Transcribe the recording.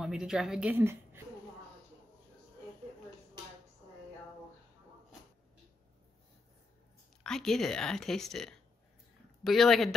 Want me to drive again? I get it. I taste it. But you're like a